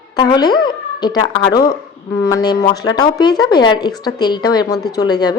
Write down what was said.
তাহলে এটা আরও মানে মশলাটাও পেয়ে যাবে আর এক্সট্রা তেলটাও এর মধ্যে চলে যাবে।